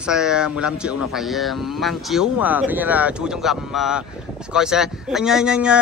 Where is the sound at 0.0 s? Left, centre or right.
Centre.